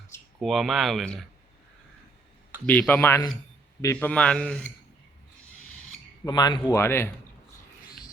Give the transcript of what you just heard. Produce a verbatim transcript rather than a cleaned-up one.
กลัวมากเลยนะ บีบประมาณ บีบประมาณ ประมาณหัวเนี่ย